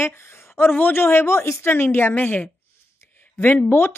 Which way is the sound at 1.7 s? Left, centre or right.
Left.